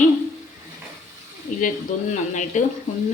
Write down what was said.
ഇതൊന്ന് നന്നായിട്ട് ഒന്ന്.